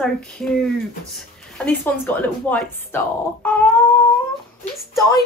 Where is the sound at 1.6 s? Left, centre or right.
Centre.